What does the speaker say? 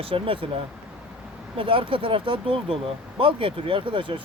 Mesela arka tarafta dolu dolu bal getiriyor arkadaşlar.